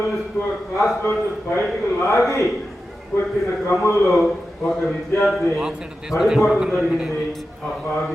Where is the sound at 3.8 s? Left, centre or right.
Left.